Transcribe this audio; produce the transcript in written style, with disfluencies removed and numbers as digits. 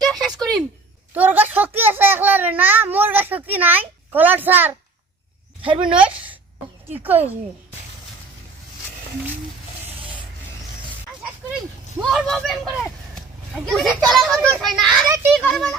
শেষ করিম। তোর গা শক্তি আছে একলা রে না, মোর গা শক্তি নাই। কলার স্যার ছাড়বি নইস কি কইছে? শেষ করিম, মোর বউ প্রেম করে। উচিত চলা দোষ হয় না। আরে কি করব?